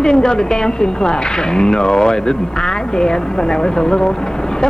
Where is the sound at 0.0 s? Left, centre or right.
Left.